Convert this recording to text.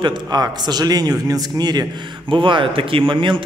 А, к сожалению, в Минскмире бывают такие моменты.